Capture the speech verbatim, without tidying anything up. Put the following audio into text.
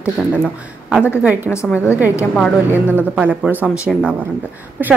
ഉണ്ടല്ലോ, അതൊക്കെ കഴിക്കുന്ന സമയത്ത് അത് കഴിക്കാൻ പാടുമല്ലേ എന്നുള്ളത് പലപ്പോഴും സംശയം ഉണ്ടാവാറുണ്ട്. പക്ഷേ.